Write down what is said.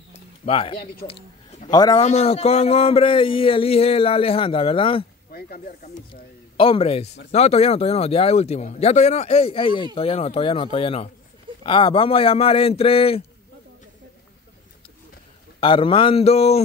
Vaya. Ahora vamos con hombre y elige la Alejandra, ¿verdad? Pueden cambiar camisa. Hombres. No, todavía no, todavía no, ya de último. Ya todavía no, ey, ey, ey, todavía no, todavía no, todavía no. Ah, vamos a llamar entre Armando.